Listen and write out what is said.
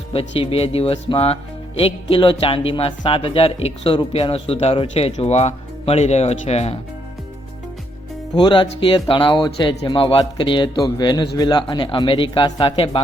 પછી 2 દિવસમાં 1 કિલો ચાંદીમાં 7100 રૂપિયાનો સુધારો છે જોવા મળી રહ્યો છે. ભૂ રાજકીય તણાવો છે, જેમાં વાત કરીએ તો વેનેઝુએલા અને અમેરિકા સાથે.